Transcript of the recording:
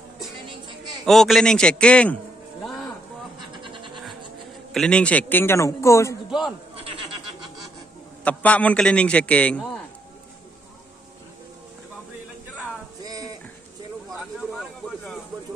Oh, cleaning checking. Cleaning checking can ungkus. Teppa' mon cleaning checking.